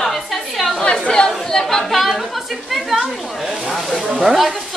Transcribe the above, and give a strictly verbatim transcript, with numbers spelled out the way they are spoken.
Esse é seu, mas se eu levantar, eu não consigo pegar, amor. Hã?